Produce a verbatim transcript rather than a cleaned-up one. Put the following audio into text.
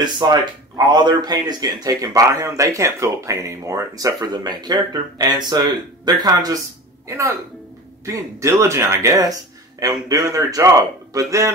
It's like all their pain is getting taken by him. They can't feel pain anymore, except for the main character. And so they're kind of just, you know, being diligent, I guess, and doing their job. But then